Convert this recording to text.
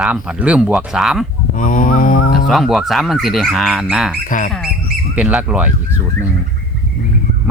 3ผัดลืมบวก3 อ๋อ 2บวก3มันสิได้5นะ ครับ ค่ะ มันเป็นหลักร้อยอีกสูตรหนึ่ง อืม